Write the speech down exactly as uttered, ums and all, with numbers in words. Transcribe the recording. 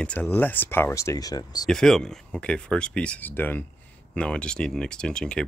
Into less power stations. You feel me? Okay, first piece is done. Now I just need an extension cable.